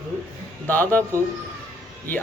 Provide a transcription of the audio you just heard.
దాదాపు ఈ.